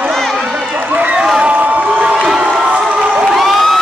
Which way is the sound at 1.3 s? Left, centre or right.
Right.